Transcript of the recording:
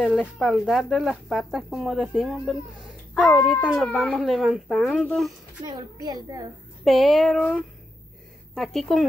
El espaldar de las patas, como decimos, ¿verdad? Ahorita nos vamos levantando. Me golpeé el dedo. Pero aquí con